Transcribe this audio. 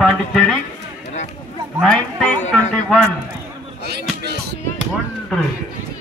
Pondicherry 19-21. 1.